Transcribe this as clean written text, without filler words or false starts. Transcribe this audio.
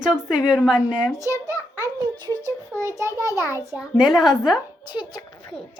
Çok seviyorum annem. Şimdi anne çocuk fırça lazım. Ne lazım? Çocuk fırça.